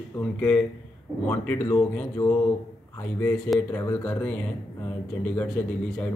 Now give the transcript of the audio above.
उनके वांटेड लोग हैं जो हाईवे से ट्रैवल कर रहे हैं चंडीगढ़ से दिल्ली साइड।